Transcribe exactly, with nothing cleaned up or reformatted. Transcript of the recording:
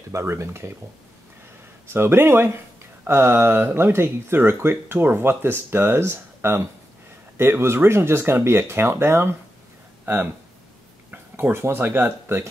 By ribbon cable. So, but anyway, uh, let me take you through a quick tour of what this does. Um, it was originally just gonna be a countdown. Um, of course, once I got the